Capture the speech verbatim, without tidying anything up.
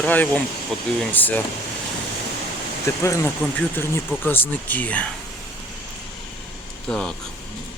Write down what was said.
Драйвом подивимося тепер на комп'ютерні показники. Так.